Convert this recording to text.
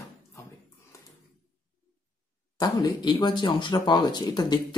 হবে। তাহলে এইবার যে অংশটা পাওয়া গেছে, এটা দেখতে।